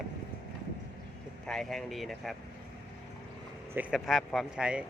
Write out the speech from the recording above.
ชุดท้ายแห้งดีนะครับ เช็คสภาพพร้อมใช้